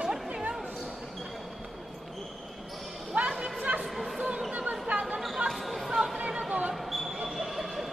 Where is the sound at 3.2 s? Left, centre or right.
Right.